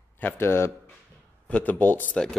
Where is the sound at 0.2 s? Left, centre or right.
Left.